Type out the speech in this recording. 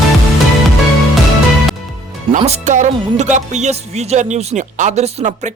నమస్కారం. ముందుగా PSVGR news ని ఆదరిస్తున్న.